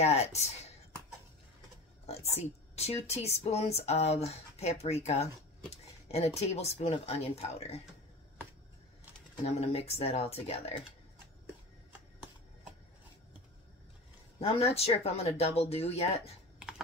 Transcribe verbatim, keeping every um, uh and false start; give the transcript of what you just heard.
Got, let's see, two teaspoons of paprika and a tablespoon of onion powder. And I'm gonna mix that all together. Now I'm not sure if I'm gonna double do yet.